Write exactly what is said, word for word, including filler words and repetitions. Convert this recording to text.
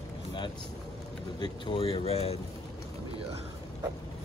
And that's the Victoria Red. Let me, uh,